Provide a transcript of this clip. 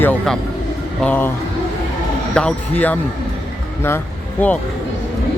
กี่ยวกับ ดาวเทียม นะ พวก